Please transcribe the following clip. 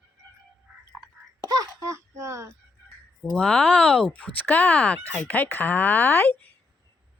Wow, fuchka খাই খাই খাই।